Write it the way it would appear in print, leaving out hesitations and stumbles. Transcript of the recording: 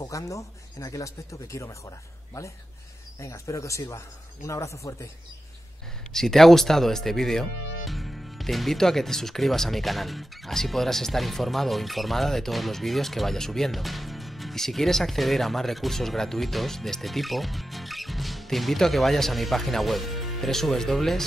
Enfocando en aquel aspecto que quiero mejorar, ¿vale? Venga, espero que os sirva. Un abrazo fuerte. Si te ha gustado este vídeo, te invito a que te suscribas a mi canal, así podrás estar informado o informada de todos los vídeos que vaya subiendo. Y si quieres acceder a más recursos gratuitos de este tipo, te invito a que vayas a mi página web www.